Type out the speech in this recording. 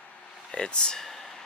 It's